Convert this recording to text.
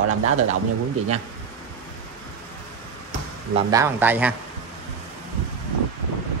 Làm đá tự động nha quý anh chị nha. Làm đá bằng tay ha.